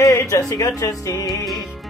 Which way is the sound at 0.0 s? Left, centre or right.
Left.